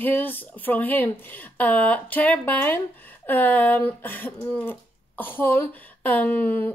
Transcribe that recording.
From him, turbine, hall and.